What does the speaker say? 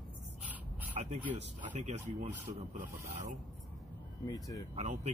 I think SB1 is still going to put up a battle. Me too. I don't think.